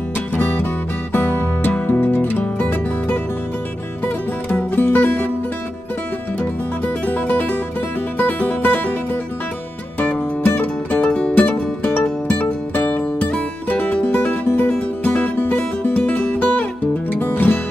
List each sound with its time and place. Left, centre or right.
1.1 s music: left
4.0 s music: left
7.1 s music: left
11.0 s music: centre
11.4 s music: left